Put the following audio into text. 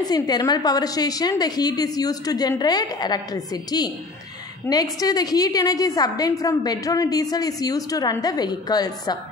In thermal power station, the heat is used to generate electricity. Next, the heat energy is obtained from petrol and diesel is used to run the vehicles.